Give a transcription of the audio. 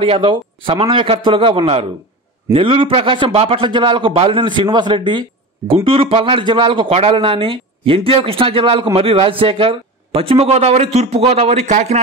యాదవ్ సమన్వయకర్తలుగా ఉన్నారు. నెల్లూరు, ప్రకాశం, బాపట్ల జిల్లాలకు బాలినేని శ్రీనివాసరెడ్డి, గుంటూరు, పల్నాడు జిల్లాలకు కొడాలి నాని, ఎన్టీఆర్ కృష్ణా జిల్లాలకు మర్రి రాజశేఖర్, పశ్చిమ గోదావరి, తూర్పు గోదావరి, కాకినాడ.